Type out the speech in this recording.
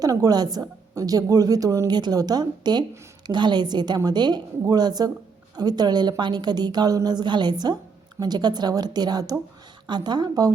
ना गुळाचं जे गुळ वितळून घेतलं होतं ते घालायचे त्यामध्ये. गुळाचं वितळलेलं पाणी कधी गाळूनच घालायचं, म्हणजे कचरा वरती राहतो. आता पाहू.